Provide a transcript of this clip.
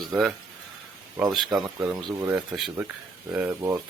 De bu alışkanlıklarımızı buraya taşıdık ve bu